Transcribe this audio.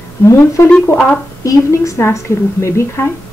मूंगफली को आप इवनिंग स्नैक्स के रूप में भी खाएं।